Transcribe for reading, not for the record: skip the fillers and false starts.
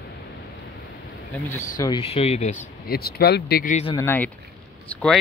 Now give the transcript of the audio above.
Let me just show you this. It's 12 degrees in the night. It's quite